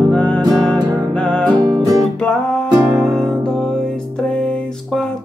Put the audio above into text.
Um plá, 2, 3, 4.